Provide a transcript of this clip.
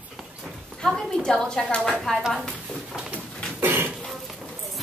How could we double check our work, Kyvon?